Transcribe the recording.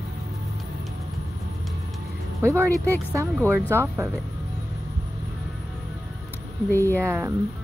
We've already picked some gourds off of it. The